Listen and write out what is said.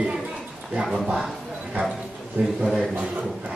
ยากลำบากนะครับ ซึ่งก็ได้มีโครงการ